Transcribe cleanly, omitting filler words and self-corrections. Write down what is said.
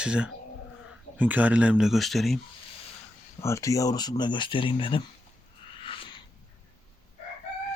Size hünkârilerimi de göstereyim. Artı yavrusunu da göstereyim dedim.